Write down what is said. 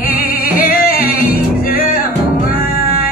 Angel.